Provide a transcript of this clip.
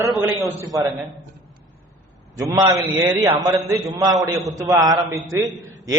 தொடர்புகளையும் யோசிச்சு பாருங்க. ஜும்மாவில் ஏறி அமர்ந்து ஜும்மாவுடைய குத்துபா ஆரம்பித்து